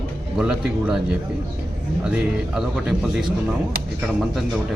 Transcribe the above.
గొల్లతిగూడ అని చెప్పి అదొక టెంపుల్ తీసుకున్నాము. ఇక్కడ మంతంది ఒక.